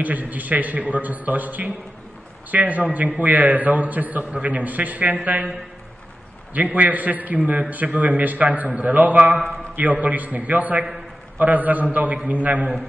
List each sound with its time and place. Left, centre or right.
0.0 s a man's voice: right
6.5 s a man's voice: right